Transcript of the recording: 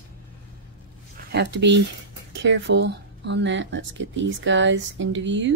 Have to be careful on that. Let's get these guys into view.